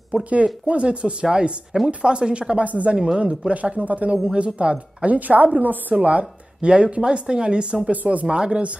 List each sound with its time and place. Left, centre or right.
0.1 s a woman's voice: right
2.6 s a woman's voice: right
6.0 s speech: right
7.9 s a woman's voice: right
8.3 s speech: right